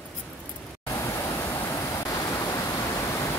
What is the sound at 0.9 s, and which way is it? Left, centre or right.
Pink noise, left.